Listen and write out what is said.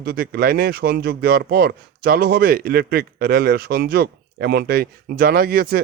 বৈদ্যুতিক লাইনে সংযোগ দেওয়ার পর চালু হবে ইলেকট্রিক রেলের সংযোগ, এমনটাই জানা গিয়েছে।